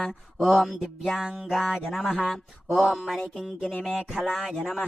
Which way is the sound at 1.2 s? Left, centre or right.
Centre.